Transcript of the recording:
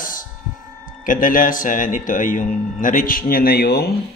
Kadalasan, ito ay yung na-reach niya na yung